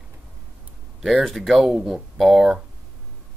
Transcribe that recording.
There's the gold bar.